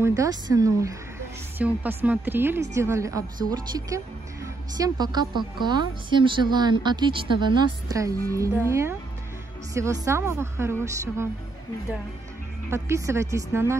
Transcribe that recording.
Да, сынуль? Все, посмотрели, сделали обзорчики. Всем пока-пока. Всем желаем отличного настроения. Да. Всего самого хорошего. Да. Подписывайтесь на наш